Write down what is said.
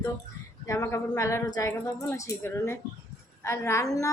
তো জামা কাপড় মেলারও জায়গা পাবো না, সেই কারণে। আর রান্না।